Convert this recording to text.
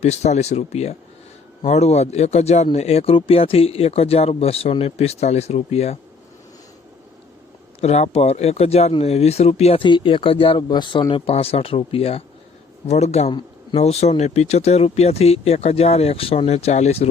45 રૂપિયા. હળવદ 1001 રૂપિયાથી 1245 રૂપિયા. રાપર 1020 રૂપિયાથી 1265 રૂપિયા. વડગામ 975 રૂપિયાથી 1140.